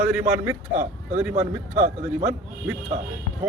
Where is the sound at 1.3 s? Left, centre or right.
Right.